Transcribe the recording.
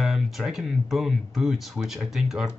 Dragonbone boots, which I think are